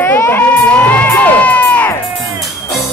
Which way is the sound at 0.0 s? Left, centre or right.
Left.